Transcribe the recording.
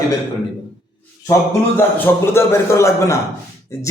বের করে নিবা। সবগুলো তো আর বের করা লাগবে না।